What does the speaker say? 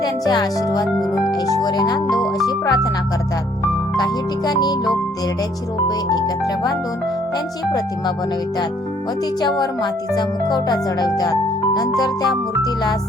त्यांचे आशीर्वाद मिळून ऐश्वर नांदो अशी प्रार्थना करतात. काही ठिकाणी लोक तेरड्याची रोपे एकत्र बांधून त्यांची प्रतिमा बनवितात व तिच्यावर मातीचा मुखवटा चढवितात. नंतर त्या मूर्तीला.